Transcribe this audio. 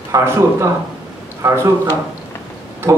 할 수 없다. 할 수 없다.